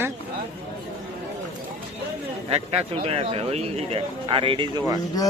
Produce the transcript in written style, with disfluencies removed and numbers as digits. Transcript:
একটা ছুটে আছে ওই এইটা আর এডি জোয়া।